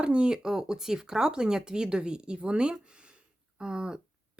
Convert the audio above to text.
Гарні оці вкраплення твідові, і вони.